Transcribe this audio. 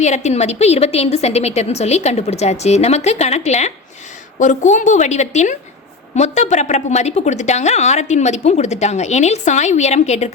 உயரத்தின் மதிப்பு 25 சென்டிமீட்டர்னு சொல்லி கண்டுபிடிச்சாச்சு. நமக்கு கணக்கில் ஒரு கூம்பு வடிவத்தின் மொத்த பரப்பளவு மதிப்பு கொடுத்துட்டாங்க, ஆரத்தின் மதிப்பும் கொடுத்துட்டாங்க. எனில் சாய் உயரம் கேட்டிருக்க.